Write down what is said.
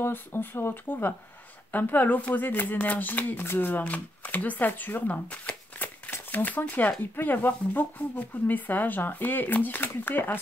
On se retrouve un peu à l'opposé des énergies de Saturne. On sent qu'il peut y avoir beaucoup, beaucoup de messages, hein, et une difficulté à